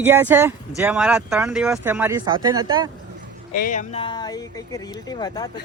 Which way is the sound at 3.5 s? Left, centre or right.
Left.